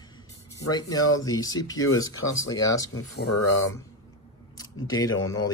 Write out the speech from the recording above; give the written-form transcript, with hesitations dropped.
Right now, the CPU is constantly asking for data on all